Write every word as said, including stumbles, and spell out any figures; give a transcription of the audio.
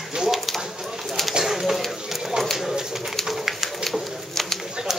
弱っ。